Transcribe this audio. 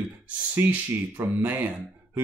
cease ye from man,